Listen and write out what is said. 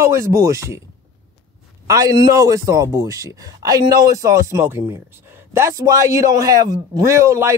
It's bullshit. I know it's all bullshit. I know it's all smoke and mirrors. That's why you don't have real life.